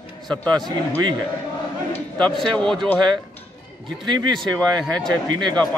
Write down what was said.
सत्तासीन हुई है, तब से वो जो है जितनी भी सेवाएं हैं, चाहे पीने का।